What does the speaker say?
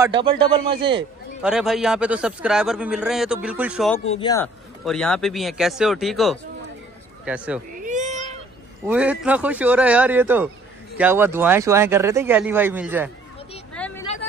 Double double मजे। अरे भाई यहाँ पे तो सब्सक्राइबर भी मिल रहे हैं, ये तो बिल्कुल शौक हो गया। और यहाँ पे भी हैं। कैसे हो, ठीक हो, कैसे हो? वो इतना खुश हो रहा है यार ये तो। क्या हुआ, दुआएं शुआएं कर रहे थे कि अली भाई मिल जाए?